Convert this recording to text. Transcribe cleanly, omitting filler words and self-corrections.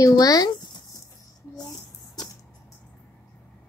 You won? Yeah.